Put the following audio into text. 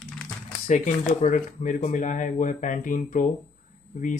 Second जो product मेरे को मिला है वो है Pantene Pro V।